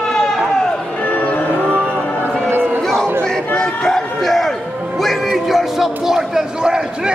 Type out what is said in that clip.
You people back there, we need your support as well.